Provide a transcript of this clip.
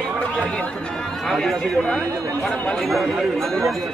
ఇవ్వడం జరిగింది. అవి అన్నీ కూడా మనం మళ్ళీ.